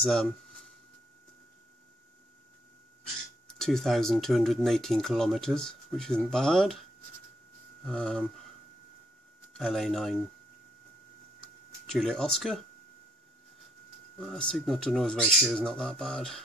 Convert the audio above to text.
2,218 kilometers, which isn't bad. LA9 Juliet Oscar. Signal to noise ratio is not that bad.